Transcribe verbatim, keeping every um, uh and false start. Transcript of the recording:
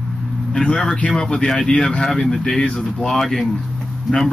And whoever came up with the idea of having the days of the blogging numbered.